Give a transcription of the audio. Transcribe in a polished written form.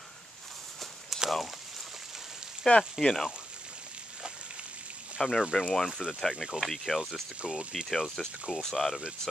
So, yeah, you know, I've never been one for the technical decals, just the cool details, just the cool side of it.